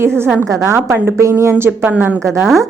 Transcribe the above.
తీసేసాను కదా, పండిపోయినాయి అని చెప్పి అన్నాను కదా.